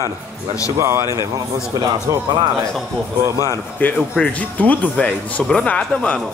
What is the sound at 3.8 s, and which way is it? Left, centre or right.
Speech, left.